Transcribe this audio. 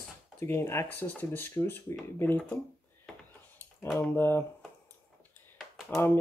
to gain access to the screws beneath them. And I'm